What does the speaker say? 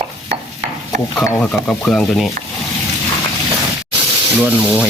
คลุกเคล้าให้กับเครื่องตัวนี้ ลวนหมูให้